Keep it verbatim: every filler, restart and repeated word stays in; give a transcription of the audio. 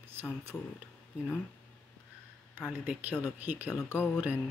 some food, you know. Probably they killed a, he killed a goat and.